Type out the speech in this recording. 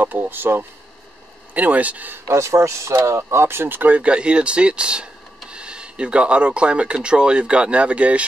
So anyways, as far as options go, you've got heated seats, you've got auto climate control, you've got navigation.